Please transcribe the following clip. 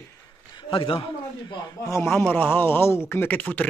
هكذا هاو معمره، هاو كما كتفوت.